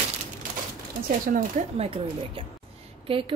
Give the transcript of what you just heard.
അതിനുശേഷം നമുക്ക് മൈക്രോവേവിൽ വയ്ക്കാം. കേക്ക്.